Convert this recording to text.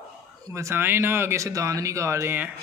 बताएं ना, आगे से दांत निकाल रहे हैं।